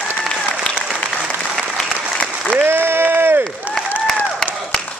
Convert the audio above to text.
Yeah!